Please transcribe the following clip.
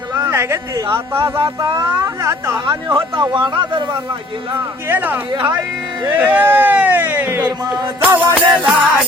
लागते. जाता जाता जाता. आणि होता वाडा दरबारला गेला. गेला. ए हाई. ए. धर्म जवालेला.